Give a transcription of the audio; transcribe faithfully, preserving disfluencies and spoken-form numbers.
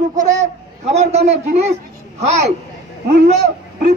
করে খাবার দামের জিনিস হাই মূল্য।